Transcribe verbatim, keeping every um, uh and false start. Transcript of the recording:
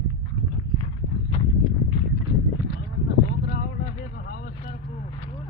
છોકરા આવડા છે તો હાવસ્તાર.